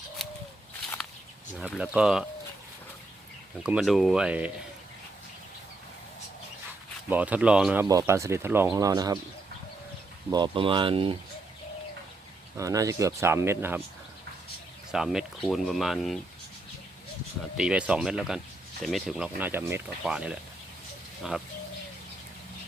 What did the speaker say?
นะครับ แล้วก็ มาดูไอ้ บ่อทดลองนะครับ บ่อปลาสลิดทดลองของเรานะครับ บ่อประมาณ น่าจะเกือบ3 เมตรนะครับ3 เมตรคูณประมาณ ตีไป2 เมตรแล้วกัน แต่ไม่ถึงหรอกน่าจะเมตรกว่าๆนี่แหละ นะครับ